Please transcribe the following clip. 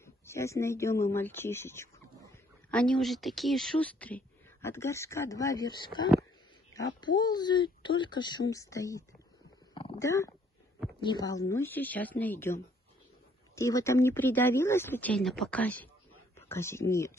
Сейчас найдем и мальчишечку. Они уже такие шустрые. От горшка два вершка, а ползают, только шум стоит. Да? Не волнуйся, сейчас найдем. Ты его там не придавила случайно? Покажи. Покажи. Нет.